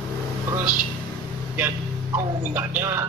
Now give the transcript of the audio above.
Terus dia tahu mintanya.